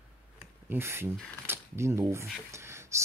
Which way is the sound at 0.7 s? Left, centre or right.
Right.